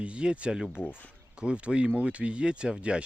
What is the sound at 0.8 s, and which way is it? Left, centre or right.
Speech, left.